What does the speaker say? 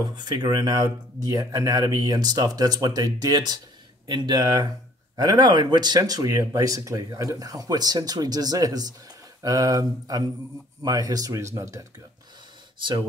Figuring out the anatomy and stuff. That's what they did in the, I don't know, in which century, basically. I don't know what century this is. My history is not that good. So.